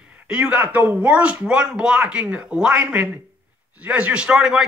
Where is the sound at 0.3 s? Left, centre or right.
Centre.